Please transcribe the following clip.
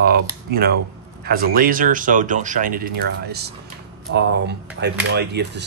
You know, has a laser, so don't shine it in your eyes. I have no idea if this